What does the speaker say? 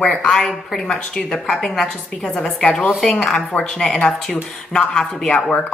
Where I pretty much do the prepping. That's just because of a schedule thing. I'm fortunate enough to not have to be at work.